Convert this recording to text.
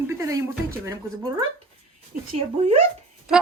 Bir dənə yumurta içə verim qızı burut. İçiyə buyur.